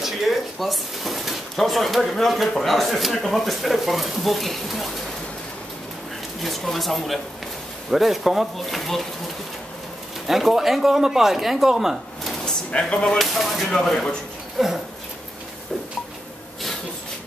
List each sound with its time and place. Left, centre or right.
0.0 s speech: centre
6.4 s speech: centre
10.2 s speech: centre
12.7 s speech: left
13.2 s speech: centre
14.6 s speech: centre